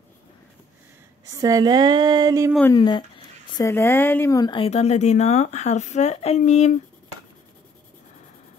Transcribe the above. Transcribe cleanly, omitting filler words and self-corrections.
سلالم، سلالم، أيضا لدينا حرف الميم.